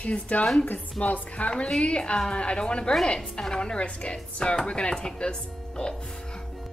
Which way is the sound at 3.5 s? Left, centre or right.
Left.